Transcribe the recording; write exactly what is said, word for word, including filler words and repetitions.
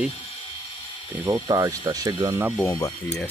Tem voltagem, tá chegando na bomba. E é.